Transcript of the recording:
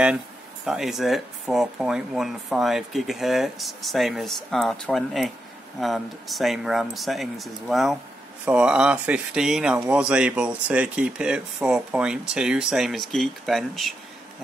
That is at 4.15 gigahertz, same as R20 and same RAM settings as well. For R15 I was able to keep it at 4.2, same as Geekbench.